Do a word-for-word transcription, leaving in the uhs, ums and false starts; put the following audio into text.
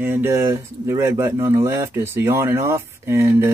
And uh, the red button on the left is the on and off, and uh,